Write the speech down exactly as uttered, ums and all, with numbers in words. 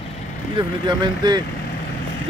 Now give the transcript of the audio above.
Y definitivamente.